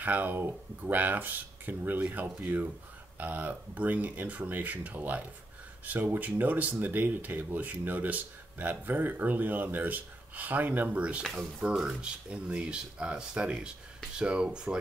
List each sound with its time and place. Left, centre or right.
0.0 s speech: right
11.7 s speech: centre